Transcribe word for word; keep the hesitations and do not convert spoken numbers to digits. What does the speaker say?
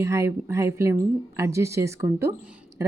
High high flame adjust చేసుకుంటూ.